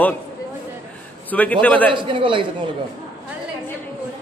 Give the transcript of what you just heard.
सुबह कितने बजे? কেনেকুৱা লাগিছে তোমালোকৰ?